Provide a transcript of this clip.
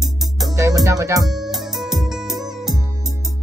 Chống cháy 100%.